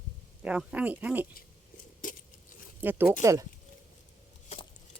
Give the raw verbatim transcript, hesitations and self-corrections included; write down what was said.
เดี๋ยวทางนี้ทางนี้ อย่าตกเด้อล่ะ